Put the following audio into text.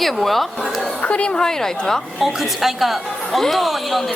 이게 뭐야? 크림 하이라이터야? 어, 그치. 아니, 그니까 언더 이런 데.